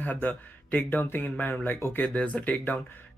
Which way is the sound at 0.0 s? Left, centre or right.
Left.